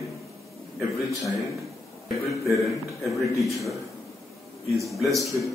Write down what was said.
Every child, every parent, every teacher is blessed with